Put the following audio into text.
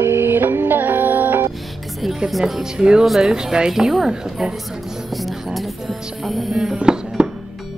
Ik heb net iets heel leuks bij Dior gekocht. En we gaan het met z'n allen unboxen.